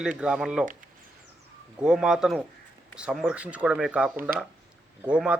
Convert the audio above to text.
గ్రామంలో గోమాతను సంరక్షించుకోవడమే కాకుండా గోమాత.